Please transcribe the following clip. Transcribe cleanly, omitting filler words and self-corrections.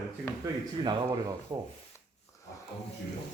지금 저기 집이 나가버려갖고. 아, 다음 주요?